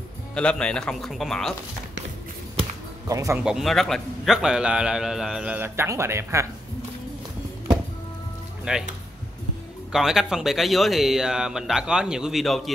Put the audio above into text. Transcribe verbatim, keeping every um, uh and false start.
Cái lớp này nó không không có mỡ. Còn phần bụng nó rất là rất là là, là, là, là, là, là trắng và đẹp ha. Đây. Còn cái cách phân biệt cá dứa thì mình đã có nhiều cái video chia.